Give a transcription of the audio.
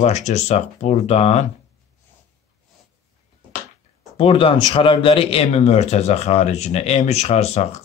Başlayırsaq buradan. Buradan çıxara bilərik M-i mötərizə xaricinə. M-i çıxarsaq.